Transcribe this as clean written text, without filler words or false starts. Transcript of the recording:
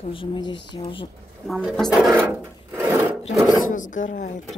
Тоже мы здесь, я уже мама поставила. Прям все сгорает.